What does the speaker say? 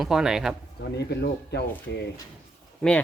พ่อไหนครับ ตัวนี้เป็นลูกเจ้าโอเค แม่